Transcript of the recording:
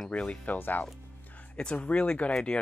Really fills out. It's a really good idea.